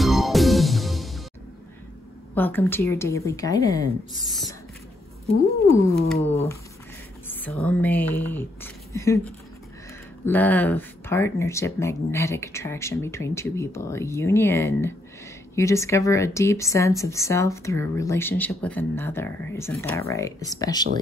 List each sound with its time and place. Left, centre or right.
0.0 s music: centre
2.3 s speech: centre
5.9 s speech: centre
6.3 s speech: centre
7.2 s speech: centre